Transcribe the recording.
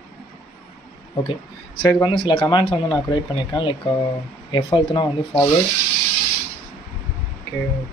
Okay, so இதுக்கு வந்து சில கமாண்ட்ஸ் வந்து நான் க்ரியேட் பண்ணியிருக்கேன். லைக் எஃப் அழுத்துனா வந்து ஃபார்வர்ட். ஓகே.